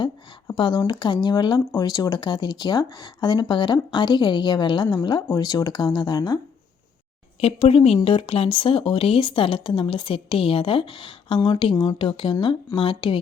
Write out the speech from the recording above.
അപ്പോൾ അതുകൊണ്ട് കഞ്ഞിവെള്ളം ഒഴിച്ചു കൊടുക്കാതിരിക്കുക. അതിന് പകരം അരി കഴുകിയ വെള്ളം നമ്മൾ ഒഴിച്ചു കൊടുക്കാവുന്നതാണ്. എപ്പോഴും ഇൻഡോർ പ്ലാന്റ്സ് ഒരേ സ്ഥലത്ത് നമ്മൾ സെറ്റ് ചെയ്യാതെ അങ്ങോട്ടും ഇങ്ങോട്ടുമൊക്കെ ഒന്ന് മാറ്റി.